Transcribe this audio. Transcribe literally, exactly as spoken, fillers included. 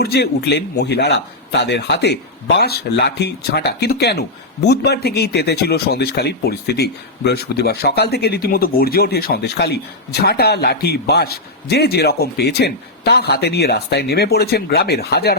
গর্জে উঠলেন মহিলারা। তাদের হাতে বাঁশ, লাঠি, ঝাঁটা। কিন্তু কেন? বুধবার থেকেই তেতে ছিল সন্দেশখালীর পরিস্থিতি। বৃহস্পতিবার সকাল থেকে রীতিমতো গর্জে ওঠে সন্দেশখালী। ঝাঁটা, লাঠি, বাঁশ যে যেরকম পেয়েছেন তা হাতে নিয়ে রাস্তায় নেমে পড়েছেন গ্রামের হাজার।